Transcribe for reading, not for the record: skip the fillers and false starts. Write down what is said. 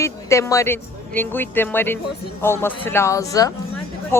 De Marin. Linguine de Marin olması lazım.